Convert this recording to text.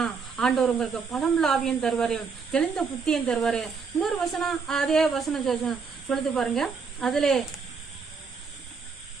ஆண்டவர் உங்களுக்கு பலமுள்ள ஆவியும் தருவாரு, தெளிந்த புத்தியும் தருவாரு. இன்னொரு வசனம், அதே வசனம் சொல்லுது பாருங்க. அதுல.